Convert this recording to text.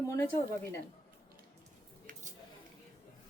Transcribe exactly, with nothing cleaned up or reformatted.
মনে চায় ওইভাবেই নেন।